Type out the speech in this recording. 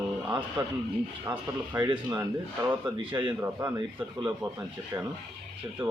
Hospital 5 days ఉన్నానండి. తర్వాత discharge అయిన తర్వాత నొప్పి తట్టుకోలేకపోతున్నాను చెప్పాను. చెప్తే.